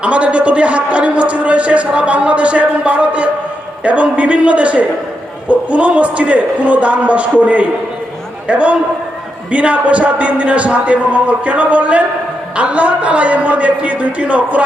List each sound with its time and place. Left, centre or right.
0.0 s a man's voice: right